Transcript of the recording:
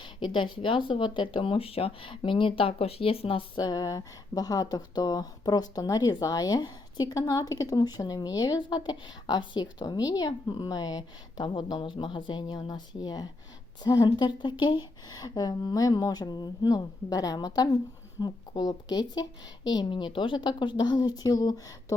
І десь в'язувати, тому що мені також є у нас багато хто просто нарізає ці канатики, тому що не вміє в'язати. А всі, хто вміє, ми там в одному з магазинів у нас є центр такий, ми можемо, ну, беремо там колобки ці, і мені теж також дали цілу.